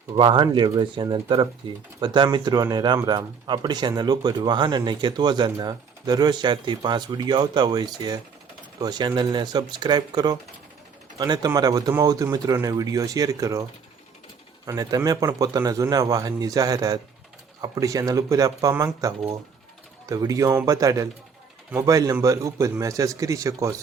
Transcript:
વાહન લેવે ચેનલ તરફથી બધા મિત્રોને રામ રામ. આપણી ચેનલ ઉપર વાહન અને ખેતઓજારના દરરોજ 4થી 5 વિડીયો આવતા હોય છે, તો ચેનલને સબસ્ક્રાઈબ કરો અને તમારા વધુમાં વધુ મિત્રોને વિડીયો શેર કરો. અને તમે પણ પોતાના જૂના વાહનની જાહેરાત આપણી ચેનલ ઉપર આપવા માંગતા હો તો વિડીયોમાં બતાડેલ મોબાઈલ નંબર ઉપર મેસેજ કરી શકો છો.